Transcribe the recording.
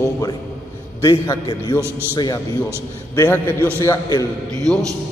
Obre. Deja que Dios sea Dios. Deja que Dios sea el Dios.